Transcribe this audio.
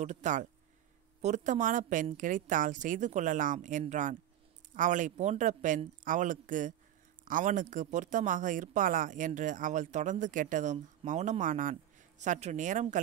தொடுத்தாள். பொருத்தமான பெண் கிடைத்தால் செய்து கொள்ளலாம் என்றான். அவளை போன்ற பெண் அவனுக்கு பொருத்தமாக இருப்பாளா என்று அவள் தொடர்ந்து கேட்டதும் மௌனமானான். சற்று நேரம்.